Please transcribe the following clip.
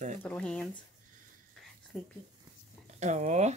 Little hands. Sleepy. Oh.